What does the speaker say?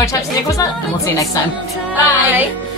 Types of and we'll see you next time. Bye.